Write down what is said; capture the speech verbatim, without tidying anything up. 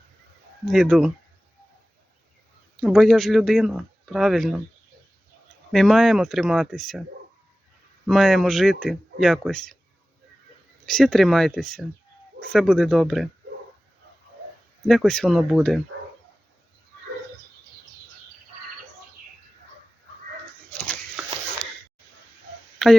Іду. Бо я ж людина, правильно. Ми маємо триматися, маємо жити якось. Всі тримайтеся, все буде добре. Якось воно буде. А